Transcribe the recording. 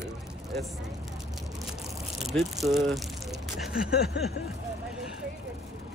Essen. Bitte.